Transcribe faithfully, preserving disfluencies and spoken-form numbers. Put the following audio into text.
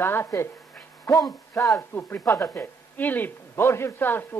Znate kom carstvu pripadate, ili Božjem carstvu.